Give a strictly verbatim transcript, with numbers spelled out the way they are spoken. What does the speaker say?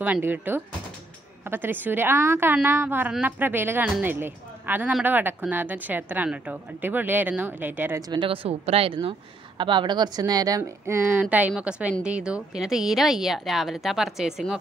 വണ്ടി വിട്ടു. അപ്പോൾ തൃശ്ശൂർ ആ കാണുന്ന വർണ്ണപ്രഭയിൽ കാണുന്നില്ലേ, അത് നമ്മുടെ വടക്കുന്നാഥൻ ക്ഷേത്രമാണ് കേട്ടോ. അടിപൊളിയായിരുന്നു, ലൈറ്റ് അറേഞ്ച്മെൻറ്റൊക്കെ സൂപ്പറായിരുന്നു. അപ്പോൾ അവിടെ കുറച്ച് നേരം ടൈമൊക്കെ സ്പെൻഡ് ചെയ്തു. പിന്നെ തീരെ വയ്യ, രാവിലത്തെ ആ പർച്ചേസിങ്ങും.